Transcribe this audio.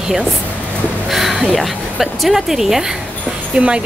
Hills. Yeah, but gelateria, you might be